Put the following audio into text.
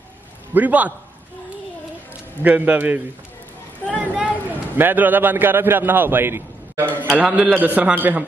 बुरी बात, गंदा बेबी। मैं दरवाजा बंद कर रहा, फिर आप नहाओ बाहर ही। अल्हम्दुलिल्लाह दस्तरखान पे हम।